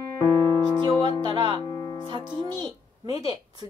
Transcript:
弾き終わったら先に目で次。